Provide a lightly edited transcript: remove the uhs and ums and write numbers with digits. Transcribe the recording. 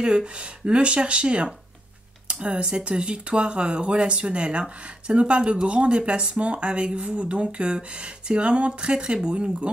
Le chercher, hein, cette victoire relationnelle. Hein. Ça nous parle de grands déplacements avec vous, donc c'est vraiment très très beau. Une